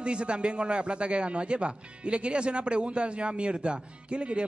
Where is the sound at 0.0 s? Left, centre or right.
Right.